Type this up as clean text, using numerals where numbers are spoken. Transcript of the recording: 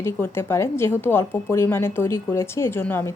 করতে পারেন। যেহেতু অল্প পরিমাণে তৈরি করেছি এজন্য আমি